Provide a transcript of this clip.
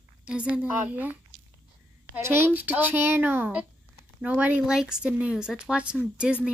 Isn't it? Yeah. Change the channel. Nobody likes the news. Let's watch some Disney.